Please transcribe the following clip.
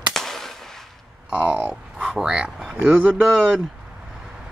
Oh crap. It was a dud.